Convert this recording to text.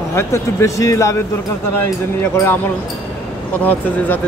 হয়তো একটু বেশি লাভের দরকার, তারা এই জন্য ইয়ে করে। আমার কথা হচ্ছে যে যাতে।